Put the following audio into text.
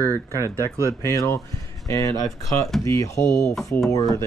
Kind of Decklid panel, and I've cut the hole for the